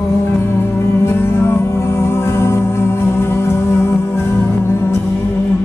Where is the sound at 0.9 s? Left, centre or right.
Left.